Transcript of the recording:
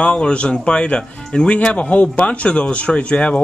in BIDA. And we have a whole bunch of those trades. We have a